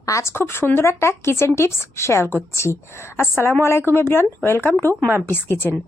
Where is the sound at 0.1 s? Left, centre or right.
Left.